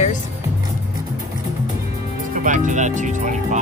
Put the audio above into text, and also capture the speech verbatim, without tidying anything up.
Let's go back to that two twenty-five.